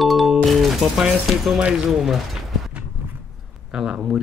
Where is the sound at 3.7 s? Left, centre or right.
Right.